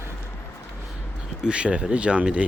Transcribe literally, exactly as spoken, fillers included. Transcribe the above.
Üç Şerefeli Cami'deyiz.